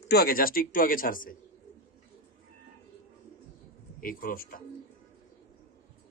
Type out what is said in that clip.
একটু আগে, জাস্ট একটু আগে ছাড়ছে এই খোলসটা।